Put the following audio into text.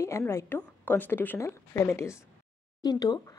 And right to constitutional remedies. কিন্তু।